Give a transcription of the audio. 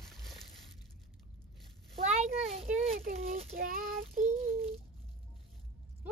What are you gonna do to make you happy?